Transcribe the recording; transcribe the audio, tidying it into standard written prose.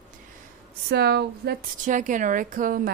So let's check an oracle.